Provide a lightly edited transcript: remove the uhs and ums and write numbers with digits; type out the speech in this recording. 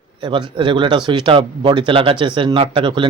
এবার রেগুলেটর সুইচটা বডিতে লাগাচ্ছে, সে নাটটাকে খুলে।